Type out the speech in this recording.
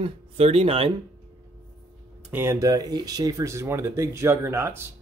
39. And Sheaffer's is one of the big juggernauts.